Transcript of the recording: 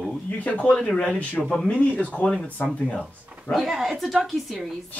You can call it a reality show, but Minnie is calling it something else, right? Yeah, it's a docuseries.